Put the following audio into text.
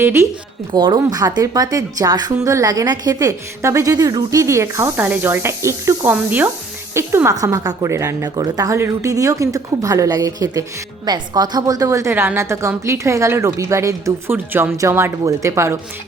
Ready. গরম ভাতের পাতে যা সুন্দর লাগে না খেতে। তবে যদি রুটি দিয়ে খাও তাহলে জলটা একটু কম দিও, একটু মাখা মাখা করে রান্না করো, তাহলে রুটি দিয়েও কিন্তু খুব ভালো লাগে খেতে। ব্যাস, কথা বলতে বলতে রান্না তো কমপ্লিট হয়ে গেল। রবিবারের দুপুর জমজমাট বলতে পারো।